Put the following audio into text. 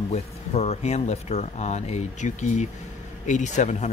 With her hand lifter on a Juki 8700.